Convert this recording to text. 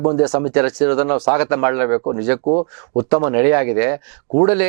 ಮುಂದೆ ಸಮಿತಿ ರಚಿಸಿರೋದನ್ನು ನಾವು ಸ್ವಾಗತ ಮಾಡಲೇಬೇಕು. ನಿಜಕ್ಕೂ ಉತ್ತಮ ನಡೆಯಾಗಿದೆ. ಕೂಡಲೇ.